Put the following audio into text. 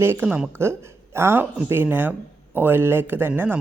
നമുക്ക് ആ പിന്നെ ഓയിലിലേക്ക് തന്നെ.